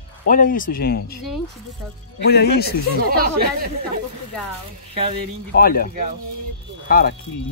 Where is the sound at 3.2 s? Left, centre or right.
Right.